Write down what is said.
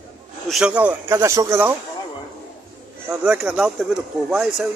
O show, cadê o canal? André Canal TV do Povo. Aí saiu.